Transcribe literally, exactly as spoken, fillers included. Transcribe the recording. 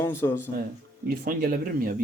Sağ olsun. He. İrfan gelebilir mi ya? Bir